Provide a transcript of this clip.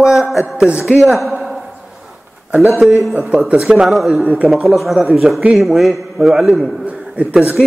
التزكية التي التزكية معناها كما قال الله سبحانه وتعالى يزكيهم وإيه ويعلمهم. التزكية.